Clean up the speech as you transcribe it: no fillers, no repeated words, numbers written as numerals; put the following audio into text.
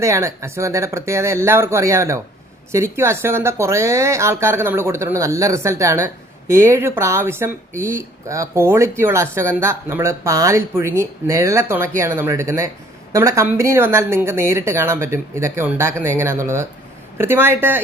അശ്വഗന്ധയുടെ പ്രത്യേകത എല്ലാവർക്കും അറിയാമല്ലോ. ശരിക്കും അശ്വഗന്ധ കുറേ ആൾക്കാർക്ക് നമ്മൾ കൊടുത്തിട്ടുണ്ട്, നല്ല റിസൾട്ടാണ്. 7 പ്രാവശ്യം ഈ ക്വാളിറ്റിയുള്ള അശ്വഗന്ധ നമ്മൾ പാലിൽ പുഴുങ്ങി നിഴലത്തുണക്കിയാണ് നമ്മൾ എടുക്കുന്നത്. നമ്മുടെ കമ്പനിയിൽ വന്നാൽ നിങ്ങൾക്ക് നേരിട്ട് കാണാൻ പറ്റും ഇതൊക്കെ ഉണ്ടാക്കുന്നത് എങ്ങനെയാണെന്നുള്ളത്. കൃത്യമായിട്ട്.